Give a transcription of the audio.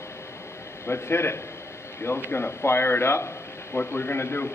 Let's hit it. Gil's gonna fire it up. What we're gonna do